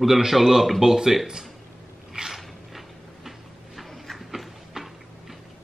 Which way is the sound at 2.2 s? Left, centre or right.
Right.